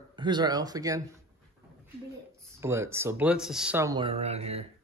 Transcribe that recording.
Who's our elf again? Blitz. Blitz. So Blitz is somewhere around here.